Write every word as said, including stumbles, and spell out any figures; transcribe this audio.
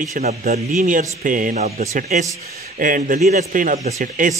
Of the linear span of the set S, and the linear span of the set S.